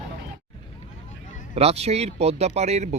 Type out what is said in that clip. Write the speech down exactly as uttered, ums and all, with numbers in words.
রাজশাহীর পদ্মাপাড়ের।